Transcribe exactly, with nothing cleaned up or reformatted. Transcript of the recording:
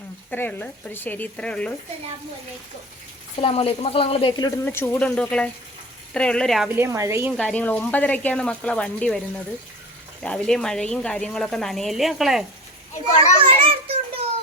ഇത്രയേ ഉള്ളൂ. ഒരു ശരി, ഇത്രയേ ഉള്ളൂ. അസ്സലാമു അലൈക്കും. മക്കളെ, ഞങ്ങൾ ബേക്കിലോട്ട് നിന്ന് ചൂടുണ്ട് മക്കളെ. ഇത്രയേ ഉള്ളൂ. രാവിലെ മഴയും കാര്യങ്ങളും. ഒമ്പതരയ്ക്കാണ് മക്കളെ വണ്ടി വരുന്നത്. രാവിലെ മഴയും കാര്യങ്ങളൊക്കെ നനയല്ലേ മക്കളെ?